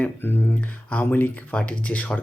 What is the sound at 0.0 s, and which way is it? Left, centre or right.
Speech, left.